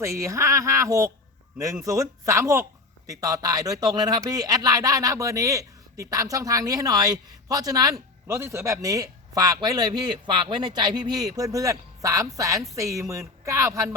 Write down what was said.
4556 1036 ติดต่อต่ายโดยตรงเลยนะครับพี่ add ไลน์ได้นะเบอร์นี้ ติดตามช่องทางนี้ให้หน่อย เพราะฉะนั้นรถที่สวยแบบนี้ฝากไว้เลยพี่ ฝากไว้ในใจพี่ๆ เพื่อนๆ 349,000